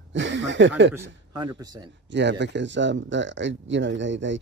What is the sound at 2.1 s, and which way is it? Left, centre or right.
Speech, right.